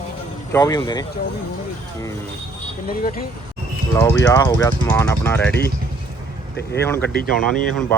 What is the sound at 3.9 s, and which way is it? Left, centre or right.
Speech, centre.